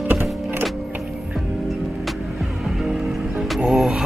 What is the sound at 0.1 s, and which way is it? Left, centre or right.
Music, right.